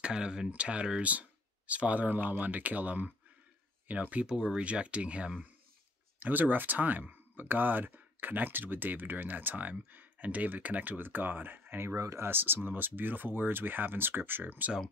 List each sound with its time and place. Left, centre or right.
0.0 s speech: centre
6.1 s speech: right
11.8 s speech: right
12.3 s speech: right